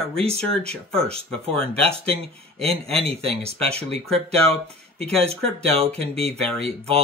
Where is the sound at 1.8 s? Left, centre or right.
Right.